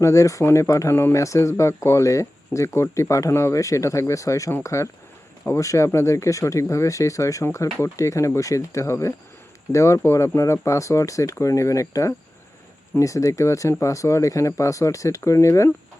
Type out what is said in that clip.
আপনাদের ফোনে পাঠানো মেসেজ বা কলে যে কোডটি পাঠানো হবে সেটা থাকবে 6 সংখ্যার। অবশ্যই আপনাদেরকে সঠিকভাবে সেই 6 সংখ্যার কোডটি এখানে বসিয়ে দিতে হবে। দেওয়ার পর আপনারা পাসওয়ার্ড সেট করে নেবেন একটা। নিচে দেখতে পাচ্ছেন পাসওয়ার্ড, এখানে পাসওয়ার্ড সেট করে নেবেন।